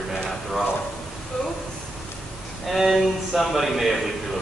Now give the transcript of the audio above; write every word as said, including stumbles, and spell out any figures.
Man after all. Oops. And somebody may have leaked your